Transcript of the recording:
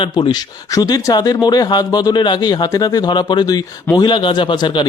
Police. সুতির চাঁদের মোড়ে হাত বদলের আগেই হাতে নাতে ধরা পড়ে দুই মহিলা গাঁজা পাচারকারী।